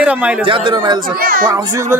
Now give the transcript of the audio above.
रमाइलो। ज्यादै रमाइलो छ। उहाँ।